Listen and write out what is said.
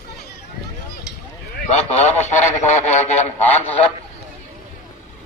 Right, we're almost ready to go here again. Hands is up.